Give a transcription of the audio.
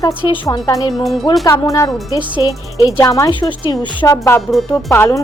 কাছে সন্তানের মঙ্গল কামনার উদ্দেশ্যে এই জামাই ষষ্ঠীর উৎসব বা ব্রত পালন।